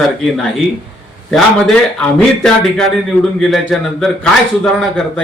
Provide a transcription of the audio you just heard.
सारखी नाही. त्यामध्ये आम्ही त्या ठिकाणी निवडून गेल्याच्या नंतर काय सुधारणा करता.